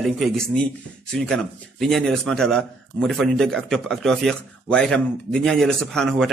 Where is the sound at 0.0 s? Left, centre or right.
Centre.